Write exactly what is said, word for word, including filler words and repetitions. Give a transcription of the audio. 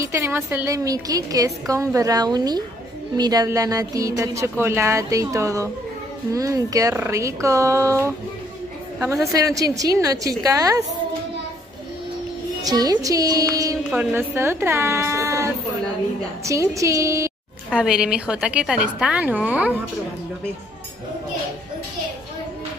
Y tenemos el de Mickey, que es con brownie. Mirad la natita, el chocolate y todo. Mmm, qué rico. Vamos a hacer un chin chin, ¿no, chicas? Chin chin, por nosotras. Por la vida. Chin chin. A ver, M J, ¿qué tal está, no? Vamos a probarlo, a ver.